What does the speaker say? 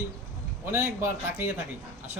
অনেকবার তাকিয়ে থাকি। আসলে।